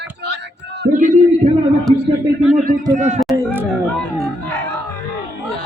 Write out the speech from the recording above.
প্রতিদিন খেলা হবে, ফিক্সচারটা ইতিমধ্যেই প্রকাশ হয়ে গেছে।